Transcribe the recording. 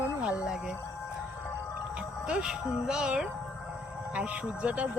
ভাল লাগে, এত সুন্দর। আর সূর্যটা।